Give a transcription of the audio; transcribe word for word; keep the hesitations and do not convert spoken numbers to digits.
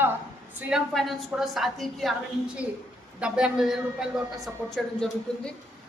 Sriram finance కూడా సాథీకి అరవై నుంచి డెబ్బై ఎనభై వేల రూపాయల దాకా సపోర్ట్ చేయడం జరుగుతుంది.